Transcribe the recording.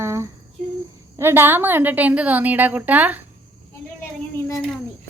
Dam കണ്ടിട്ട് എന്ത് തോന്നിയിടാ കുട്ടാ? എന്റെ ഉള്ളിൽ ഇറങ്ങി നീന്താൻ തോന്നി.